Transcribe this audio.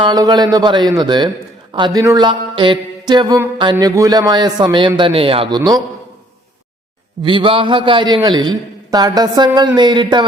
നാളുകൾ എന്ന് പറയുന്നത് അതിനുള്ള ഏറ്റവും അനുകൂലമായ സമയം തന്നെയാകുന്നു. വിവാഹ കാര്യങ്ങളിൽ തടസ്സങ്ങൾ നേരിട്ട.